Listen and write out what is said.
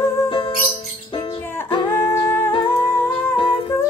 Hingga aku.